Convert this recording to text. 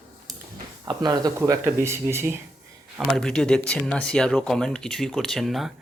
আপনারা তো খুব একটা বেশি বেশি আমার ভিডিও দেখছেন না, শেয়ার ও কমেন্ট কিছুই করছেন না।